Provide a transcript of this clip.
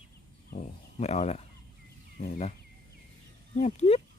โอ้ไม่เอาละ นี่นะ เงียบกิ๊บ